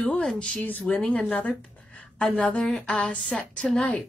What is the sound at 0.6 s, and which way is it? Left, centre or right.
Speech, left.